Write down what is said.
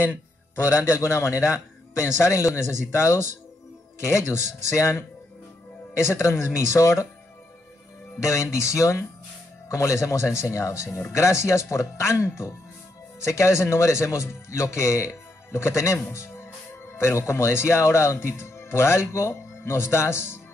Podrán de alguna manera pensar en los necesitados, que ellos sean ese transmisor de bendición como les hemos enseñado, Señor. Gracias por tanto. Sé que a veces no merecemos lo que tenemos, pero como decía ahora don Tito, por algo nos das.